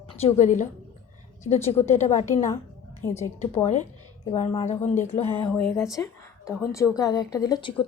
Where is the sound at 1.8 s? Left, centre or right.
Left.